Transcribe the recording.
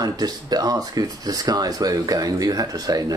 And just ask you to disguise where you're going, you had to say no.